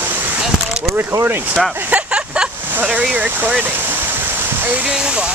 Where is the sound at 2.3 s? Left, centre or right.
Centre.